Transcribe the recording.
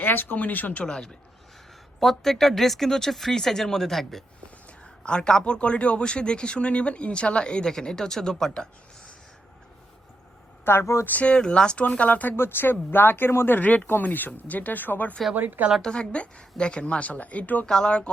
Ash combination চলে আসবে। প্রত্যেকটা ড্রেস কিন্তু হচ্ছে ফ্রি সাইজের মধ্যে থাকবে। আর কাপড় কোয়ালিটি অবশ্যই দেখে শুনে নেবেন ইনশাল্লাহ। এই দেখেন, এটা হচ্ছে দোপাট্টা। তারপর হচ্ছে last one colour থাকবে হচ্ছে ব্ল্যাকের মধ্যে রেড কম্বিনেশন, যেটা সবার ফেভারিট কালারটা থাকবে। দেখেন মাশাল্লাহ, এটাও কালার।